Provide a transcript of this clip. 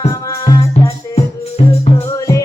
ستگرو کھولیا۔